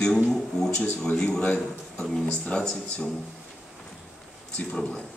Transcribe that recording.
Активну участь голів райадміністрації в цій проблемі.